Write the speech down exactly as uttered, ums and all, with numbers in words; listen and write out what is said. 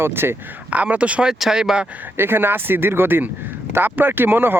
হচ্ছে। আমরা তো স্বেচ্ছায় বা এখানে আছি দীর্ঘদিন, তা আপনার কি মনে হয়?